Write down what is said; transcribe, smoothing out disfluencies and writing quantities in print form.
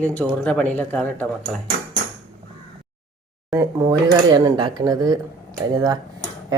ചോറിന്റെ പണിയിലൊക്കെയാണ് കേട്ടോ മക്കളെ. മോര് കറിയാണ് ഉണ്ടാക്കുന്നത്. അതിനിതാ.